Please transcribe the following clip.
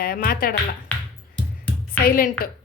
ಮಾತಾಡಲ್ಲ, ಸೈಲೆಂಟು.